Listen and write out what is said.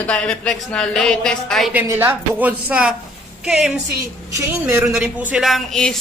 Tayo flex na latest item nila. Bukod sa KMC chain, meron na rin po silang